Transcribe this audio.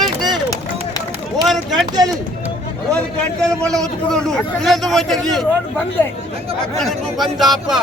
ஒரு ಗಂಟೆಲಿ ಮಳ್ಳ ಹೊತ್ಕೊಂಡು ಬಂದಪ್ಪ.